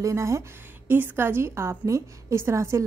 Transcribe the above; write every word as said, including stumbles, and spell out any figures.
लेना है। इसका जी आपने इस तरह से।